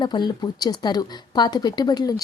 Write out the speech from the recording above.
పనులు పూర్తి చేస్తారు. పాత పెట్టుబడుల నుంచి